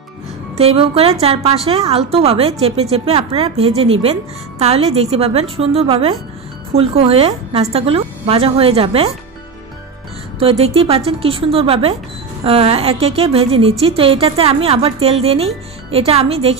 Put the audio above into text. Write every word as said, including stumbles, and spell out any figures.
তো এইভাবে করে চারপাশে আলতোভাবে চেপে চেপে আপনারা ভেজে নেবেন, তাহলে দেখতে পাবেন সুন্দরভাবে ফুলকো হয়ে নাস্তাগুলো ভাজা হয়ে যাবে। তো দেখতেই পাচ্ছেন কি সুন্দরভাবে একে একে ভেজে নিচ্ছি। তো এটাতে আমি আবার তেল দিয়ে নিই, এটা আমি দেখি।